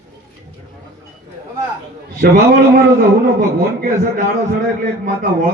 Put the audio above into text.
સભાવાળો મારો જહુનો ભગવાન કે છે, દાડો સડે એટલે એક માતા.